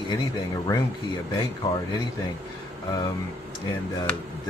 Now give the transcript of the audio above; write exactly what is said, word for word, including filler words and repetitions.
anything, a room key, a bank card, anything. Um, and uh,